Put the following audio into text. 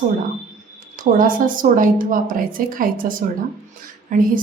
सोडा, थोडासा सोडा इथं वापरायचा आहे, खायचा सोडा. आणि हे.